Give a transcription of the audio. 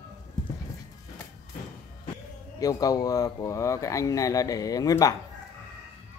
Yêu cầu của cái anh này là để nguyên bản.